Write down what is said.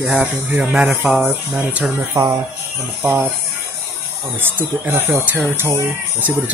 It happened here, Madden 5, Madden Tournament 5, number 5, on the stupid NFL territory. Let's see what the